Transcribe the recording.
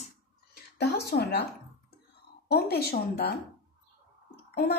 Daha sonra 15-10'dan 10'ar.